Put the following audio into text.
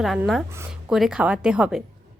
রান্না করে খাওয়াতে হবে।